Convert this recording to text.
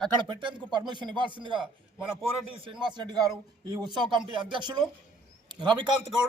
అక్కడ పెట్టేందుకు పర్మిషన్ ఇవ్వాల్సిందిగా మన పోరెడ్డి శ్రీనివాస్ రెడ్డి గారు, ఈ ఉత్సవ కమిటీ అధ్యక్షులు రవికాంత్ గౌడ్.